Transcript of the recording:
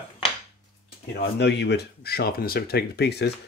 You know, I know you would sharpen this and take it to pieces.